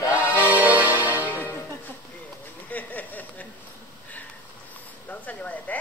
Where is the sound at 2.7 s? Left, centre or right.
Left.